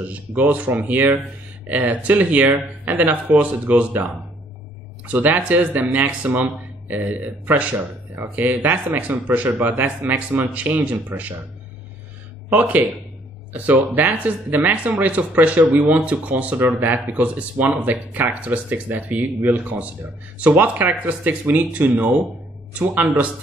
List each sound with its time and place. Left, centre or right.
0.0 s speech: right
5.0 s speech: right
12.4 s speech: right